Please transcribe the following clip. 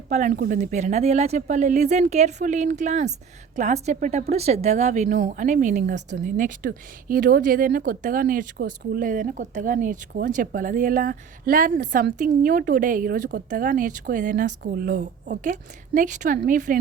చెప్పాలనుకుంటుంది parent. అది ఎలా చెప్పాలి? Listen carefully in class. Class చెప్పేటప్పుడు శ్రద్ధగా విను అనే మీనింగ్ వస్తుంది. నెక్స్ట్, ఈరోజు ఏదైనా కొత్తగా నేర్చుకో, స్కూల్లో ఏదైనా కొత్తగా నేర్చుకో అని చెప్పాలి. అది ఎలా? Learn something new today. ఈరోజు కొత్తగా నేర్చుకో ఏదైనా స్కూల్లో. Okay, next one, మీ ఫ్రెండ్స్.